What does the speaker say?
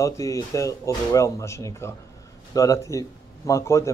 אותי יותר overwhelmed, מה שנקרא. לא ידעתי מה קודם.